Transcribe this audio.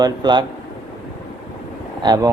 Plug এবং।